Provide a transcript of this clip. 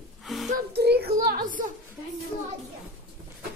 Там три глаза. Сзади.